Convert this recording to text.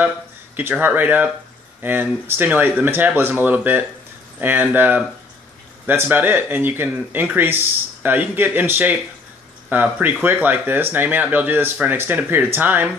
Up, get your heart rate up, and stimulate the metabolism a little bit. And that's about it. And you can increase, you can get in shape pretty quick like this. Now you may not be able to do this for an extended period of time.